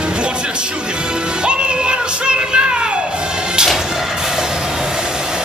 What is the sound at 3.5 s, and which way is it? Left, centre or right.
Music, centre.